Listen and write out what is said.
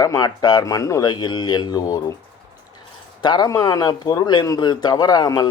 மாட்டார் மண்ணுலகில் எல்லோரும். தரமான பொருள் என்று தவறாமல்.